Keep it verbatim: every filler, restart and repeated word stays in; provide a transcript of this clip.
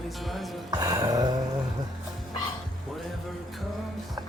아.